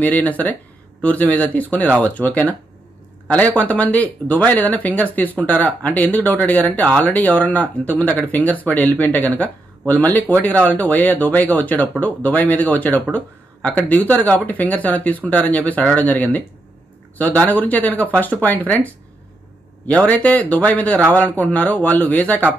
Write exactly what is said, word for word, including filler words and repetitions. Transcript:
మీరైనా సరే tourism visa తీసుకుని రావచ్చు, ఓకేనా. అలాగే కొంతమంది దుబాయ్లో ఏదైనా ఫింగర్స్ తీసుకుంటారా అంటే ఎందుకు డౌట్ అడిగారంటే, ఆల్రెడీ ఎవరన్నా ఇంతకుముందు అక్కడ ఫింగర్స్ పడి వెళ్ళిపోయింటే కనుక వాళ్ళు మళ్ళీ కువైట్కి రావాలంటే వైఏ దుబాయ్గా వచ్చేటప్పుడు, దుబాయ్ మీదుగా వచ్చేటప్పుడు అక్కడ దిగుతారు కాబట్టి ఫింగర్స్ ఏమైనా తీసుకుంటారని చెప్పేసి అడగడం జరిగింది. సో దాని గురించి అయితే కనుక first point friends, ఎవరైతే దుబాయ్ మీదుగా రావాలనుకుంటున్నారో వాళ్ళు వీసాకి.